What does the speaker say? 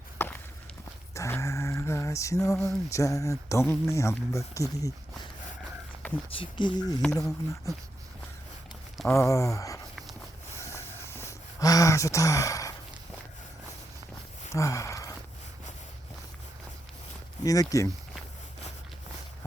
다 같이 놀자 동네 한 바퀴 일찍 일어나. 아, 좋다. 아, 이 느낌.